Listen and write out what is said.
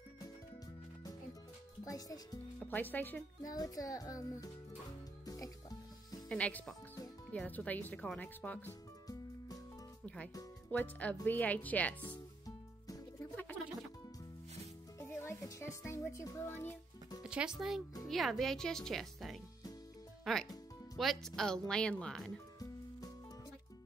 PlayStation. A PlayStation? No, it's a Xbox. An Xbox. Yeah. Yeah, that's what they used to call an Xbox. Okay. What's a VHS? Is it like a chest thing what you put on you? A chest thing? Yeah, VHS chest thing. All right. What's a landline?